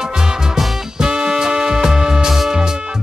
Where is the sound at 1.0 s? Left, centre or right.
Right.